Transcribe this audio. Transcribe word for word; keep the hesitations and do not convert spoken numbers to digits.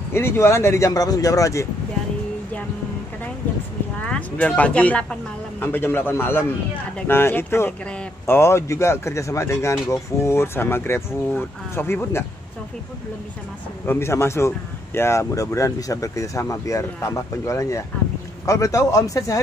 Ini jualan dari jam berapa sampai jam berapa, Ci? Dari jam kadang jam sembilan, sembilan pagi jam delapan malam. Sampai jam delapan malam. nah, Ada Gojek, itu ada Grab. Oh, juga kerjasama dengan GoFood sama GrabFood. Uh, Shopee Food nggak? Shopee Food belum bisa masuk. Belum bisa masuk. Uh. Ya, mudah-mudahan bisa bekerjasama biar ya. Tambah penjualannya. Amin. Kalau boleh tahu omset sehari